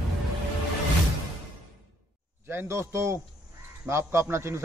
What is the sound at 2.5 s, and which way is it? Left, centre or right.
A man's voice, right.